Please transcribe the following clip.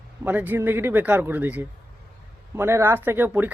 মানে জিন্দগিটি বেকার করে দিয়েছে। মানে রাস্তায় কেউ পরীক্ষা।